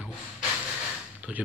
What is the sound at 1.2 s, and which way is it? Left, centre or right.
Speech, right.